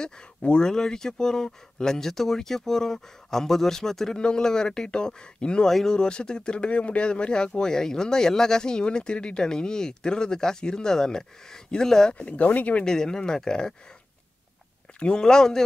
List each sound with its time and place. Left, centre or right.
0.4 s speech: centre
5.7 s speech: centre
5.9 s speech: centre
12.1 s speech: left
12.8 s speech: centre
15.0 s speech: centre